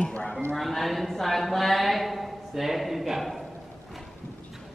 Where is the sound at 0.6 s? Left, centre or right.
Centre.